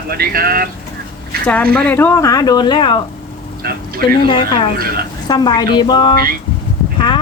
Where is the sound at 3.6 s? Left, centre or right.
Right.